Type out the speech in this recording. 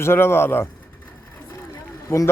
Güzele bağlı. Bunda.